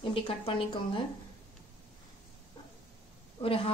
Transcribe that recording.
இப்படி கட் பண்ணிக்கோங்க. ஒரு